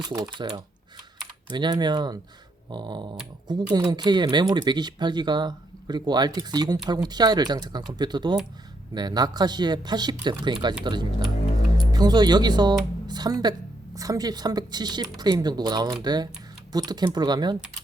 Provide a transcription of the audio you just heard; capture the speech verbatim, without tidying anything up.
수가 없어요. 왜냐하면 어, 구구공공 케이의 메모리 백이십팔 기가 그리고 알티엑스 이공팔공 티아이를 장착한 컴퓨터도 네, 낙하시에 팔십 대 프레임까지 떨어집니다. 평소 여기서 삼백삼십, 삼백칠십 프레임 정도가 나오는데 부트캠프를 가면